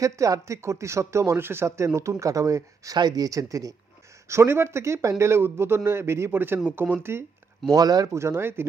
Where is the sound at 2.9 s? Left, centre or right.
Right.